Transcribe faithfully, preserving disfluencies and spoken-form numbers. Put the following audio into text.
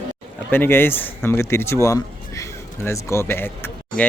അപ്പം ഇനി ഗൈസ്, നമുക്ക് തിരിച്ചു പോവാം. Let's go back.